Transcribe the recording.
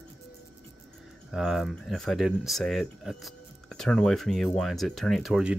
And if I didn't say it, a turn away from you winds it. Turning it towards you